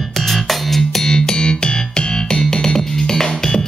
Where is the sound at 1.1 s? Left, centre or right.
Centre.